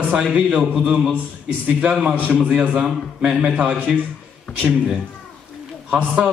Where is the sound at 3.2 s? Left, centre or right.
Centre.